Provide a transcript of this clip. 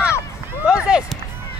Moses.